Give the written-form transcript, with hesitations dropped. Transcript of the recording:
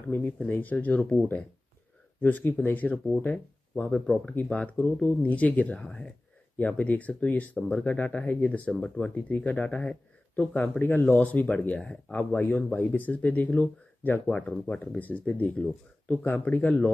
में भी फाइनेंशियल जो रिपोर्ट है, जो इसकी फाइनेंशियल रिपोर्ट है, वहाँ पे प्रॉफिट की बात करो तो नीचे गिर रहा है। यहाँ पे देख सकते हो ये सितंबर का डाटा है, ये दिसंबर 23 का डाटा है। तो कंपनी का लॉस भी बढ़ गया है। आप Y on Y basis पे देख लो या quarter on quarter basis पे देख लो, तो कंपनी का लॉस।